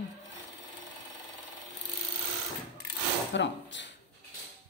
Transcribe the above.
Pronto.